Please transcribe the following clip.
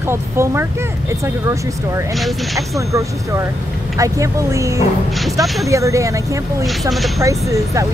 Called Full Market. It's like a grocery store, and it was an excellent grocery store. I can't believe we stopped there the other day, and I can't believe some of the prices that we